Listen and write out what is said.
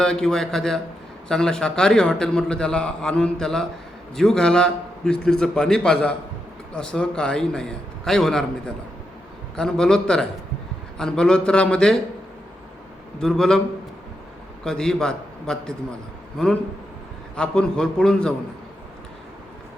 किंवा एखाद्या चांगल्या शाकाहारी हॉटेलमधलं त्याला आणून त्याला जीव घाला, बिसलेरीचं पाणी पाजा, असं काही नाही आहे, काही होणार नाही त्याला, कारण बलोत्तर आहे आणि बलोत्तरामध्ये दुर्बलम कधीही बाधते तुम्हाला. म्हणून आपण होरपळून जाऊ नये.